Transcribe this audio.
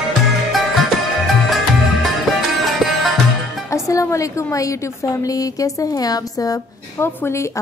अस्सलाम वालेकुम my YouTube family, कैसे हैं आप सब? होपफुली।